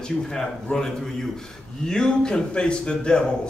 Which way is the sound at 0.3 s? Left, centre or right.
Centre.